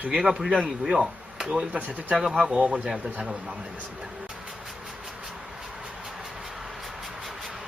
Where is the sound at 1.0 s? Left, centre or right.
Right.